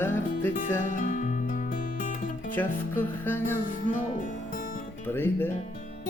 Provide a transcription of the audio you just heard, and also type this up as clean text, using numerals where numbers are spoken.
Вертиться, час кохання знов прийде.